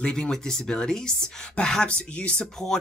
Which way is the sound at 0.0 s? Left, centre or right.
Centre.